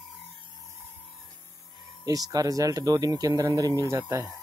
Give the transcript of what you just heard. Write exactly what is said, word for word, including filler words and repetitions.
इसका रिजल्ट दो दिन के अंदर अंदर ही मिल जाता है।